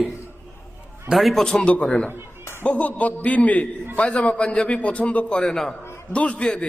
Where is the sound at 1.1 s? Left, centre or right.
Centre.